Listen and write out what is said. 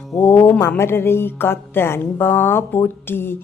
ஓம் அமரரை காத்த அன்பா போற்றி.